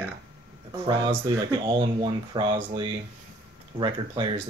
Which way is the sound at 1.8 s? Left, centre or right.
Centre.